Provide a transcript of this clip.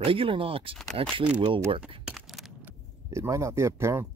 Regular Nox actually will work. It might not be apparent,